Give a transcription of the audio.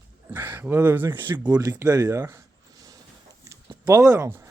Bunlar da bizim küçük gorlikler ya. Balığım.